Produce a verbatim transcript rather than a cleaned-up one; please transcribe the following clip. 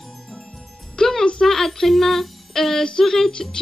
Comment ça, après-demain? Euh, serais-tu